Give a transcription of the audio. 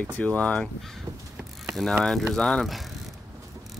Too long. And now Andrew's on him.